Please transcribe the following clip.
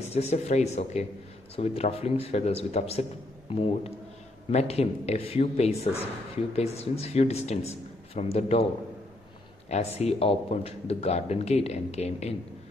It's just a phrase, okay? So with ruffling feathers, with upset mood, met him a few paces, few paces means few distance from the door, as he opened the garden gate and came in.